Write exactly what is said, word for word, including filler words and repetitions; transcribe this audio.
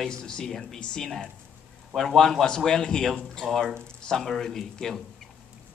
Place to see and be seen at, where one was well healed or summarily killed.